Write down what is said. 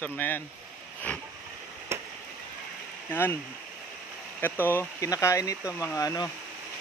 Na yan. Yan. Ito, kinakain nito mga ano,